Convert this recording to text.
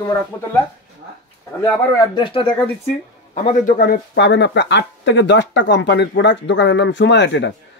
রহমতুল্লাহ। আমি আবারও অ্যাড্রেসটা দেখা দিচ্ছি। আমাদের দোকানে পাবেন আপনার 8 থেকে 10টা কোম্পানির প্রোডাক্ট। দোকানের নাম সুমায়া ট্রেডার্স।